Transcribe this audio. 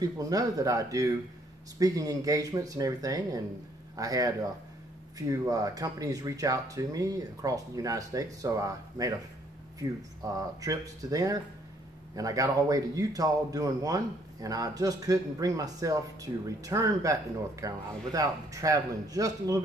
People know that I do speaking engagements and everything, and I had a few companies reach out to me across the United States, so I made a few trips to there, and I got all the way to Utah doing one, and I just couldn't bring myself to return back to North Carolina without traveling just a little